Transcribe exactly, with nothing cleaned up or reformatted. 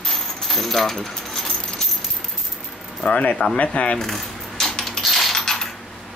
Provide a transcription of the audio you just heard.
Để đo thử. Rồi cái này tầm mét hai mình.